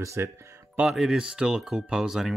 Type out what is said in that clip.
It, but it is still a cool pose anyway.